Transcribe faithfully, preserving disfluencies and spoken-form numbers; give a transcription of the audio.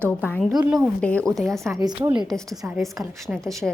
So బెంగళూరులో ఉండే ఉదయ శారీస్లో లేటెస్ట్ శారీస్ కలెక్షన్ అయితే షేర్.